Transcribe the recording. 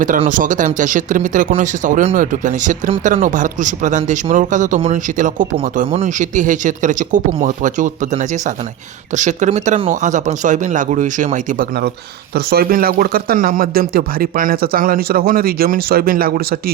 मित्रांनो, स्वागत आहे आमच्या शेतकरी मित्र 1994 YouTube channel. शेतकरी मित्रांनो, भारत कृषी प्रधान देश म्हणून ओळखला जातो, म्हणून शेतीला खूप महत्त्व आहे. म्हणून शेती हे शेतकऱ्याचे खूप महत्त्वाचे उत्पादनाचे साधन आहे. तर शेतकरी मित्रांनो, आज आपण सोयाबीन लागवडीविषयी माहिती बघणार आहोत. तर सोयाबीन लागवड करताना मध्यम ते भारी पाण्याचा चांगला निचरा होणारी जमीन सोयाबीन लागवडीसाठी.